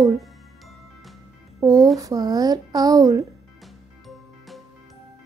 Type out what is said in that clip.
O for owl.